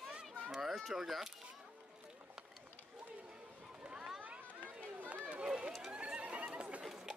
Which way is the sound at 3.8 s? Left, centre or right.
Right.